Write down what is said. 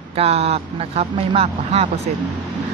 กากนะครับไม่มากกว่า 5%